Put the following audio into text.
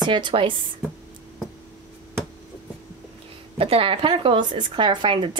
Here twice. But the Nine of Pentacles is clarifying the